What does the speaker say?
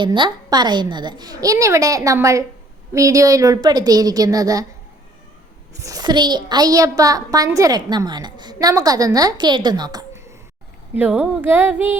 എന്ന് പറയുന്നത്. ഇന്നിവിടെ നമ്മൾ വീഡിയോയിൽ ഉൾപ്പെടുത്തിയിരിക്കുന്നത് ശ്രീ അയ്യപ്പ പഞ്ചരത്നമാണ്. നമുക്കതൊന്ന് കേട്ടു നോക്കാം. ലോകവി.